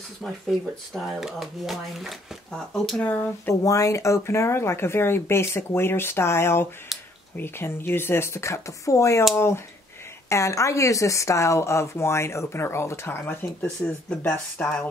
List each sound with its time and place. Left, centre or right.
0.2 s speech: centre
3.0 s speech: centre
3.6 s speech: left
6.9 s a sound: centre
7.3 s speech: left
10.3 s speech: left